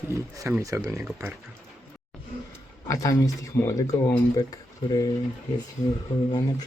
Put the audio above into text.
I samica do niego parka. A tam jest ich młody gołąbek, który jest wychowywany.